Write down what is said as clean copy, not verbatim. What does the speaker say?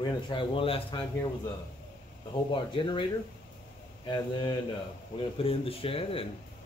We're gonna try one last time here with the Hobart generator, and then we're gonna put it in the shed and